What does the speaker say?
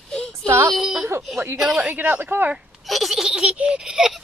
Stop. What, you gotta let me get out the car.